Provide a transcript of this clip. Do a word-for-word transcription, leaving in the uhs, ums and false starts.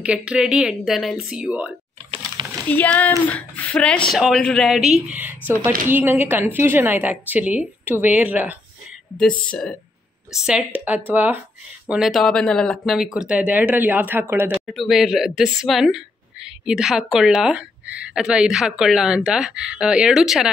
Get ready and then I'll see you all. Yeah, I'm fresh already. So but ಈಗ ನನಗೆ confusion ಆಯ್ತು actually to wear this set ಅಥವಾ ಮೊನ್ನೆ ತೊಗೊಬಂದಲ್ಲ ಲಕ್ನವಿ ಕುರ್ತಾ ಇದೆ, ಎರಡರಲ್ಲಿ ಯಾವ್ದು ಹಾಕ್ಕೊಳ್ಳೋದು? To wear this one, ಇದು ಹಾಕ್ಕೊಳ್ಳ ಅಥವಾ ಇದು ಹಾಕ್ಕೊಳ್ಳ ಅಂತ. ಎರಡೂ ಚೆನ್ನಾಗಿ.